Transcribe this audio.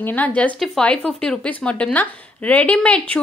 Just 550 rupees மட்டும்தான். Readymade.